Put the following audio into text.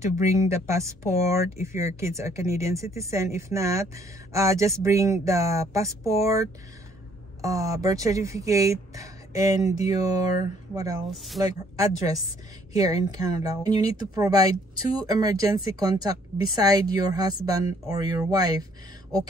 To bring the passport if your kids are Canadian citizen. If not, just bring the passport, birth certificate, and your, what else, like address here in Canada. And you need to provide two emergency contact beside your husband or your wife. Okay.